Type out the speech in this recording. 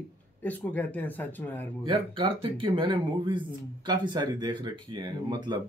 इसको कहते हैं सच में यार मूवी। यार कार्तिक की मैंने मूवीज काफी सारी देख रखी हैं, मतलब।